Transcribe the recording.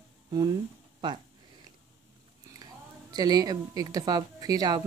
उन पर। चलें, अब एक दफ़ा फिर आप।